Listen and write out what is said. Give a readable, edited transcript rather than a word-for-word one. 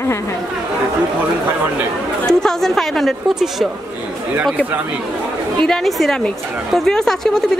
হ্যাঁ হ্যাঁ। 2500। 2500, 2500। ওকে, ইরানি সিরামিক্স। তো ভিউয়ার্স, আজকের মতো।